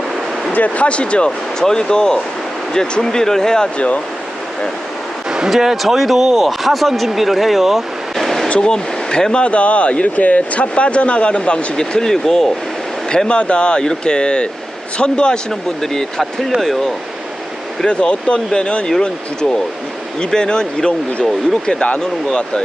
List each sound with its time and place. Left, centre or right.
0.5 s speech: left
5.5 s speech: centre
8.4 s speech: centre
17.8 s speech: centre
22.3 s speech: centre